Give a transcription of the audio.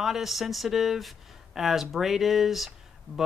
Not as sensitive as braid is, but.